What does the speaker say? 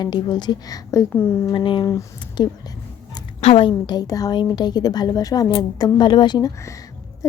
বলছি, ওই মানে কী বলে হাওয়াই মিঠাই। তো হাওয়াই মিঠাই খেতে ভালোবাসো, আমি একদম ভালোবাসি না। তো।